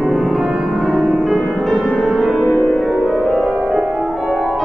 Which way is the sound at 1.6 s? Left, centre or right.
Left.